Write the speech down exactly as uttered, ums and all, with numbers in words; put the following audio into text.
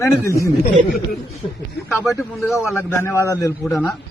తెలిసింది. కాబట్టి ముందుగా వాళ్ళకి ధన్యవాదాలు తెలుపుకుంటానా.